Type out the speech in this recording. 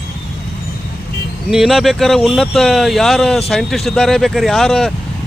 ನೀವು ಇನ್ನೂ ಬೇಕಾದ್ರೆ ಉನ್ನತ ಯಾರು ಸೈಂಟಿಸ್ಟ್ ಇದ್ದಾರೆ, ಬೇಕಾದ್ರೆ ಯಾರು.